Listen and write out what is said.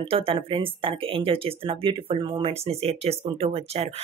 తన ఫ్రెండ్స్ తనకు ఎంజాయ్ చేస్తున్న బ్యూటిఫుల్ మూమెంట్స్ని షేర్ చేసుకుంటూ వచ్చారు.